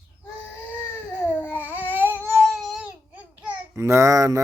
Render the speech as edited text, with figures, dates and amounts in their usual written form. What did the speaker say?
না না।